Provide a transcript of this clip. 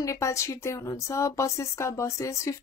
नेपाल छिर्दै हुनुहुन्छ, बसेसका बसेस।